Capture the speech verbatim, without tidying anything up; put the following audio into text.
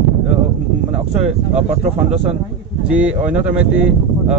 মানে অক্ষয় পাত্ৰ ফাউণ্ডেশ্যন যি অন্যতম এটি।